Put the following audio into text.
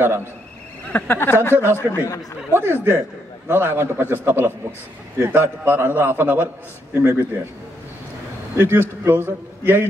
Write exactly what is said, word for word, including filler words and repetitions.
Samson asked me, what is there? No, I want to purchase a couple of books. He thought for another half an hour, he may be there. It used to close at eight.